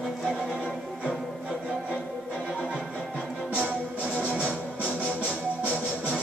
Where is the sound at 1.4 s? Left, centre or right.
Centre.